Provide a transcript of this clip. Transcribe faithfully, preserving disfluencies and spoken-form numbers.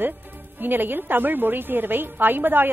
இந்நிலையில் தமிழ் மொழித் தேர்வை ஐம்பதாயிரம்.